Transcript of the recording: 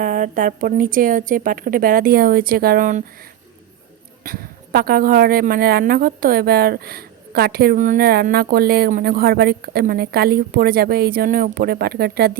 আর তারপর নিচে হচ্ছে পাটকাঠি বেড়া দেওয়া হয়েছে, কারণ পাকা ঘরে মানে রান্নাঘর তো, এবার কাঠের উনুনে রান্না করলে মানে ঘর বাড়ি মানে কালি পড়ে যাবে, এই জন্য উপরে পাটকাঠিটা।